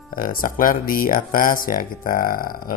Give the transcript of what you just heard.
Saklar di atas ya, kita